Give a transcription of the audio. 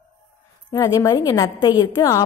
அதே மாதிரி இங்கே நத்தை இருக்குது.